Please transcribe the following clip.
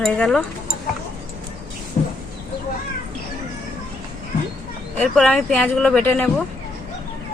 হয়ে গেল। এরপর আমি পেঁয়াজগুলো বেটে নেব।